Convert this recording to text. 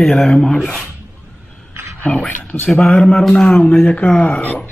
Ya la habíamos hablado. Ah, bueno, entonces vas a armar una hallaca.